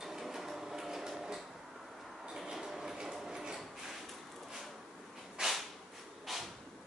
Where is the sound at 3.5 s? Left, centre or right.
Centre.